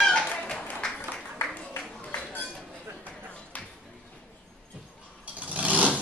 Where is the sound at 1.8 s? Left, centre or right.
Left.